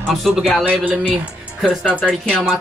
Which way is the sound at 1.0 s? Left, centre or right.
Centre.